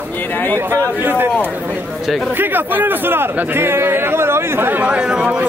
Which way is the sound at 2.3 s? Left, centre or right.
Right.